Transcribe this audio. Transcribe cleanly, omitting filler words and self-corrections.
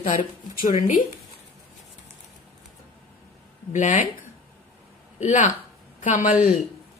చూడండి, బ్లాంక్ లా కమల్.